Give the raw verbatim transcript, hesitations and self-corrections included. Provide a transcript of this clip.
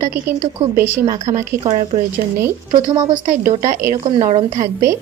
কিন্তু খুব বেশি মাখামাখি করার প্রয়োজন নেই। প্রথম অবস্থায় ডোটা এরকম নরম থাকবে।